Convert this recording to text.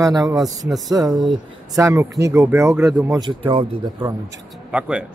Vas na sajmu knjiga u Beogradu možete ovde da pronađete. Tako je.